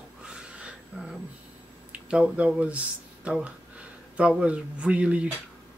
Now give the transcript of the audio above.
That was really